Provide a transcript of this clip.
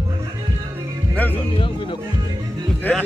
Nelson. Yangu inakuja.